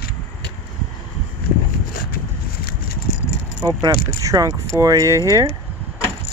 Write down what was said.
Open up the trunk for you here.